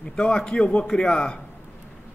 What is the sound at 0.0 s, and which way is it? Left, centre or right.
A man's voice, centre.